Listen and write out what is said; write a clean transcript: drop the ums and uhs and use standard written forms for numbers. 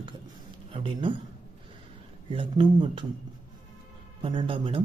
அப்படின்னா லக்னம் மற்றும் 12ஆம் இடம்.